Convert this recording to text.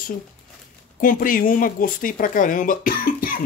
Comprei uma, gostei pra caramba.